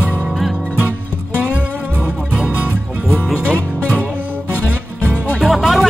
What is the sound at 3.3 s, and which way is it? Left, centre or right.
Music, left.